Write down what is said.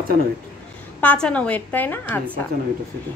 5 আনা ওয়েট। 5 আনা ওয়েট, তাই না? আচ্ছা, 5 আনা ওয়েট আছে এটা।